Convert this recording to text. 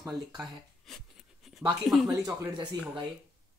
लिखा है, बाकी मखमली चॉकलेट जैसे ही होगा ये।